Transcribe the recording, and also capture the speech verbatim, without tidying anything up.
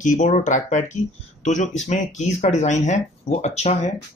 Keyboard और track pad की, तो जो इसमें कीज़ का डिज़ाइन है वो अच्छा है।